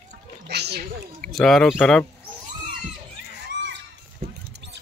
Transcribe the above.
चारों तरफ।